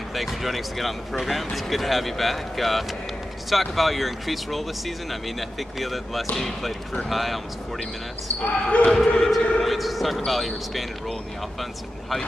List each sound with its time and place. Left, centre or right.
0.1 s speech: centre
8.4 s speech: left
8.9 s speech: centre